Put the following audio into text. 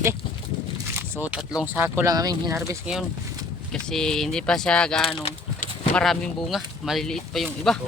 So tatlong sako lang aming hinarvest ngayon kasi hindi pa siya gaano maraming bunga, maliliit pa yung iba.